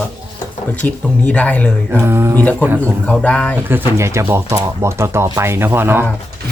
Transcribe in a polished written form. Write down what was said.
ประชิดตรงนี้ได้เลยครับ มีแต่คนอื่นเขาได้ ก็คือส่วนใหญ่จะบอกต่อบอกต่อๆไปนะพ่อเนาะ ครับ